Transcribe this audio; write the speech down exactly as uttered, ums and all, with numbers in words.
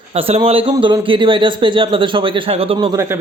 আসসালামু আলাইকুম, দোলন creative ideas পেজে আপনাদের সবাইকে স্বাগতম। নতুন একটা।